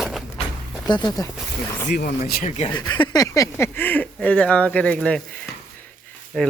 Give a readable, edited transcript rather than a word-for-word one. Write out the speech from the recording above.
তা তা তা। জীবন মানুষের। এই যে আমাকে এগুলো।